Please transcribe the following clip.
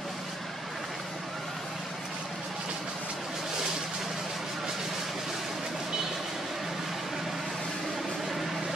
(no speech)